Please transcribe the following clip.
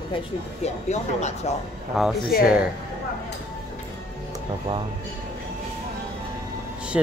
可以去点，不用号码球。好，谢谢。拜拜。谢。